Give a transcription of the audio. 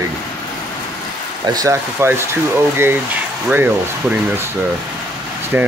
I sacrificed two O-gauge rails putting this stand.